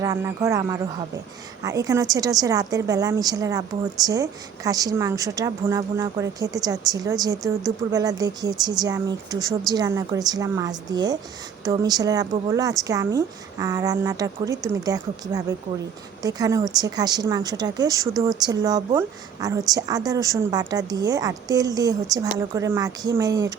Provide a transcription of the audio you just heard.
রান্নাঘর আমারও হবে। আর এখানে হচ্ছে এটা হচ্ছে রাতের বেলা, মিশালের আব্বু হচ্ছে খাসির মাংসটা ভুনা ভুনা করে খেতে চাচ্ছিল। যেহেতু দুপুরবেলা দেখিয়েছি যে আমি একটু সবজি রান্না করেছিলাম মাছ দিয়ে, তো মিশালের আব্বু বললো আজকে আমি রান্নাটা করি, তুমি দেখো কিভাবে করি। তো এখানে হচ্ছে খাসির মাংসটাকে শুধু হচ্ছে লবণ আর হচ্ছে আদা রসুন বাটা দিয়ে আর তেল দিয়ে হচ্ছে ভালো করে মাখিয়ে ম্যারিনেট।